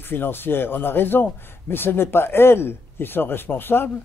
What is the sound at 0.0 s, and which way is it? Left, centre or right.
Speech, left.